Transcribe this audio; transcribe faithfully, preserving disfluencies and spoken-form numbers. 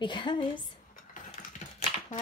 Because